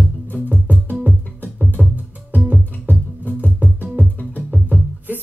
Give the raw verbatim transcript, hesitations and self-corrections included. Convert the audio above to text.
This